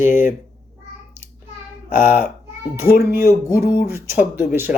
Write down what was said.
যে ধর্মীয় গুরুর ছদ্মবেশের।